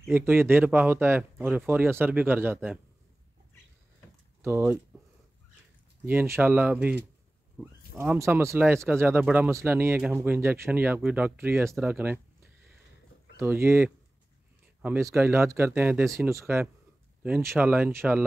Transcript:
एक तो ये देर पा होता है और ये फौरी असर भी कर जाता है। तो ये इंशाअल्लाह अभी आम सा मसला है, इसका ज़्यादा बड़ा मसला नहीं है कि हम कोई इंजेक्शन या कोई डॉक्टरी या इस तरह करें। तो ये हम इसका इलाज करते हैं, देसी नुस्खा है। तो इंशाअल्लाह।